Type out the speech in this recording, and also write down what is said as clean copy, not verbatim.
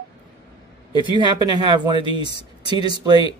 If you happen to have one of these T-Display